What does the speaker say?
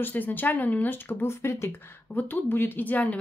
Что изначально он немножечко был впритык. Вот тут будет идеальный.